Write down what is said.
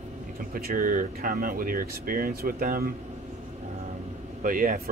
You can put your comment with your experience with them. But yeah, for